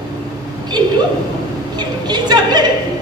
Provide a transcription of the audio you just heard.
কিন্তু কি জানে?